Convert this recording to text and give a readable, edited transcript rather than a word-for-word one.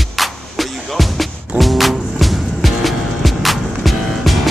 Where you going?